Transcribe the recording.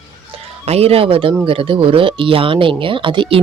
ஐராவதம்ங்கிறது ஒரு யானைங்க. அது.